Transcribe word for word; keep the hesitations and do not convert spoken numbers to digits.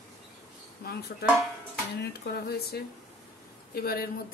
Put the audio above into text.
মাংসটা ম্যারিনেট করা হয়েছে। এবার এর মধ্যে।